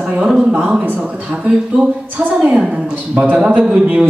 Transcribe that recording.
여러분 마음에서 그 답을 또 찾아내야 한다는 것입니다. But another good news.